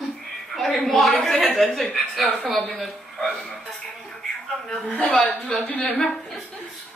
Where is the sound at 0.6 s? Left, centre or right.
Centre.